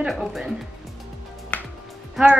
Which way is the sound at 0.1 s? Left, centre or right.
Centre.